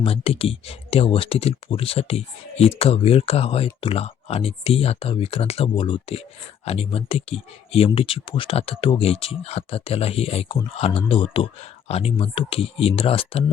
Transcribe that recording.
म्हणते की त्या वस्तीतील पोरीसाठी इतका वेळ का हवाय तुला? आणि ती आता विक्रांतला बोलवते आणि म्हणते की MDची पोस्ट आता तो घ्यायची. आता त्याला हे ऐकून आनंद होतो आणि म्हणतो की इंद्रा असताना.